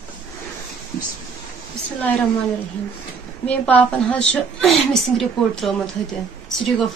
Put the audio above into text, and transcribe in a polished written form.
بسم اللہ الرحمن الرحیم۔ میٲنۍ پاپن حظ چھُ مِسِنگ رپورٹ ترٛوومُت ہوٚتہِ سری۔